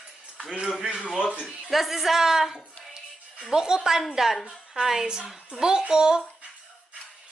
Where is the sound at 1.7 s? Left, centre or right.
Centre.